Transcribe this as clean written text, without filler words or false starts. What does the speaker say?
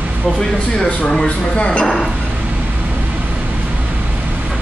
Hopefully you can see this or I'm wasting my time.